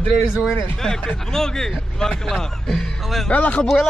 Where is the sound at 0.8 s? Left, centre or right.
Centre.